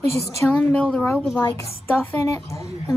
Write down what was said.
Was just chilling in the middle of the road with like stuff in it. And